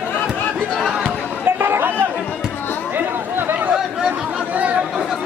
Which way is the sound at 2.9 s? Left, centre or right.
Right.